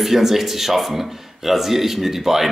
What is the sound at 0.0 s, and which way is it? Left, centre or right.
A man's voice, centre.